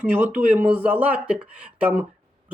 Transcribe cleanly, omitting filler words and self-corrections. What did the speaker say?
Готуємо салатик, там.